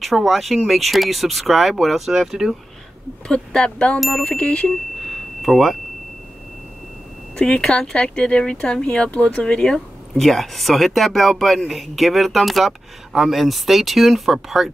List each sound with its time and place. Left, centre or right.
0.0 s speech: centre
3.5 s speech: centre
4.0 s speech: centre
4.3 s speech: left
5.0 s a sound: centre
7.3 s speech: centre